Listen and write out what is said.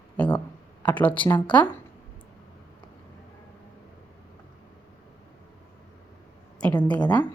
ఇగో అట్లా వచ్చినాక ఇది ఉంది కదా.